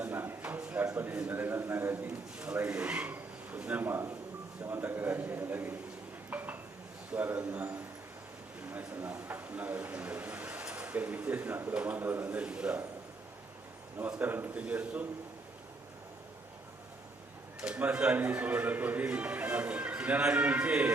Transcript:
కాట్పల్లి నరేంద్ర గారికి, అలాగే ఉద్యమ శమంతక్క గారికి, అలాగే స్వారన్న మహేశన్న అన్న గారికి, అందరికీ, ఇక్కడ విచ్చేసిన కుల బాంధవులందరికీ కూడా నమస్కారం తెలియజేస్తూ, పద్మశాలి సోదరులతోటి నాకు చిన్ననాటి నుంచే.